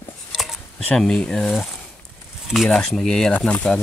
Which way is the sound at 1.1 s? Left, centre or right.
Centre.